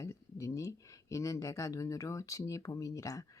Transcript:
이는 내가 눈으로 친히 봄이니라.